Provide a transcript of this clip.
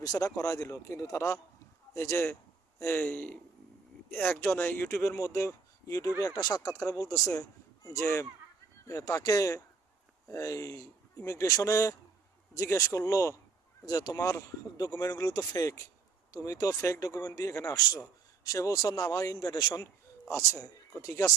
ভিসাটা করাই দিল। কিন্তু তারা এই যে এই একজনে ইউটিউবের মধ্যে, ইউটিউবে একটা সাক্ষাৎকারে বলতেছে যে তাকে এই ইমিগ্রেশনে জিজ্ঞেস করলো যে তোমার ডকুমেন্টগুলো তো ফেক, তুমি তো ফেক ডকুমেন্ট দিয়ে এখানে আসছো। সে বলছে না, আমার ইনভাইটেশন আছে। ঠিক আছে।